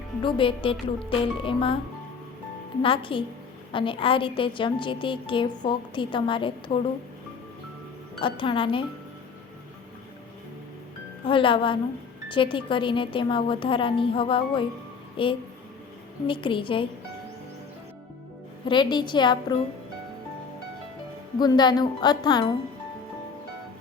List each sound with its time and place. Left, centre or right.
0.2 s a woman's voice: centre
2.8 s a woman's voice: left
8.2 s a woman's voice: left
11.3 s a woman's voice: centre
18.6 s a woman's voice: centre
21.3 s a woman's voice: centre